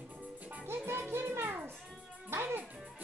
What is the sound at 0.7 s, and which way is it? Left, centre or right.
Music, right.